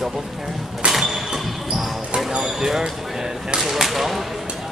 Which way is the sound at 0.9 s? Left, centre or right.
Centre.